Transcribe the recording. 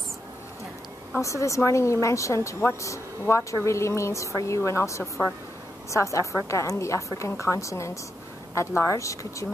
Yeah. Also this morning you mentioned what water really means for you and also for South Africa and the African continent at large. Could you